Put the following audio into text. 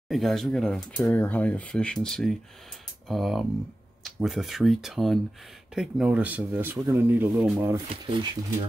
Hey guys, we got a Carrier high efficiency with a 3-ton. Take notice of this. We're going to need a little modification here.